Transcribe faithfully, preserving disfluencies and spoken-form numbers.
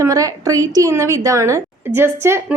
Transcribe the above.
കസ്റ്റമറെ treat ചെയ്യുന്ന വിധമാണ്. Just.